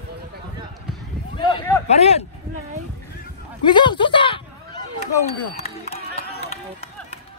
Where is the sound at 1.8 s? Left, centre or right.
Left.